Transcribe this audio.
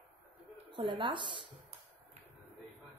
Holebas.